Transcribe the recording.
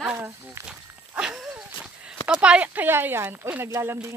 Papaya kaya yan. Uy, naglalambing.